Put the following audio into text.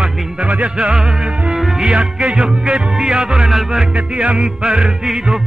Más linda no ha de hallar, y aquellos que te adoran al ver que te han perdido.